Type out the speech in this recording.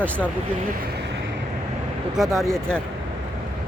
Arkadaşlar bugünlük bu kadar yeter.